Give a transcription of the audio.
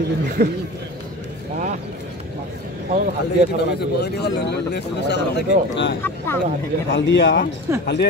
Haldia. Haldia.